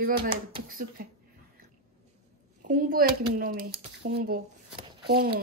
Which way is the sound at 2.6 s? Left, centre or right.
Right.